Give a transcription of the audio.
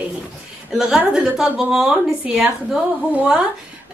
الغرض اللي طالبه هون نسي ياخده هو.